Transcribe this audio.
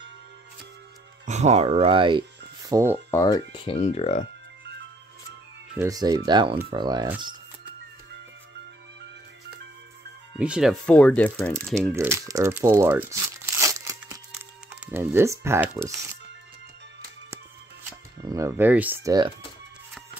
Alright, full art Kingdra. Should have saved that one for last. We should have 4 different Kingdras, or full arts. And this pack was, I don't know, very stiff.